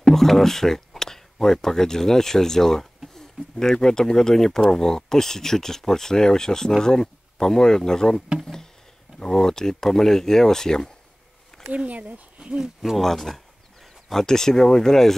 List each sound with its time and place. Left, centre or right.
0.0 s speech: centre
9.2 s speech: centre
11.7 s speech: right
12.9 s speech: centre